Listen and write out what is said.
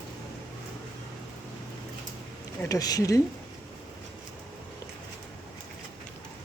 এটা সিঁড়ি।